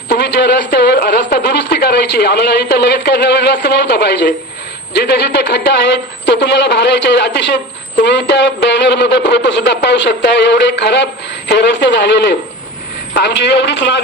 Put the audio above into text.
तुम्ही जे रस्ता दुरुस्ती करायची, आम्हाला इथं लगेच काही नवीन रस्ता नव्हता पाहिजे. जिथे जिथे खड्डा आहेत ते तुम्हाला भरायचे. अतिशय तुम्ही त्या बॅनरमध्ये फोटो सुद्धा पाहू शकता, एवढे खराब हे रस्ते झालेले आहेत. आमची एवढीच मागणी.